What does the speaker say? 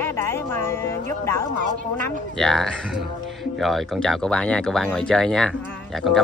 Để mà giúp đỡ mộ cụ Năm. Dạ. Rồi con chào cô ba nha, cô ba ngồi chơi nha. Dạ con cảm.